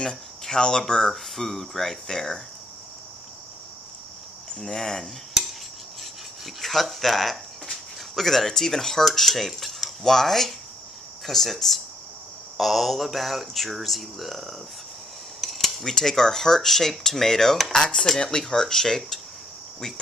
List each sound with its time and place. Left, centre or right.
0.0 s speech: centre
1.1 s cutlery: centre
2.0 s dishes: centre
4.6 s dishes: centre
6.4 s cutlery: centre
15.9 s dishes: centre